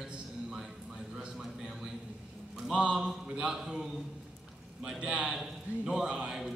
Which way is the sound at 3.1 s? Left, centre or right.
Centre.